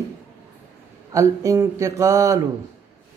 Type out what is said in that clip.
আল ইন্তিকালু।